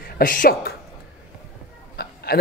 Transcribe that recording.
A shock.